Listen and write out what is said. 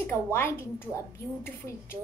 Wind into a beautiful journey.